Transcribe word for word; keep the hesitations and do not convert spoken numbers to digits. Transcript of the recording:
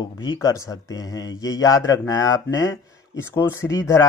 भी कर सकते हैं। ये याद रखना है आपने। इसको श्रीधरा।